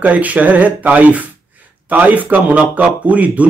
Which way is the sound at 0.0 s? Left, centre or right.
Right.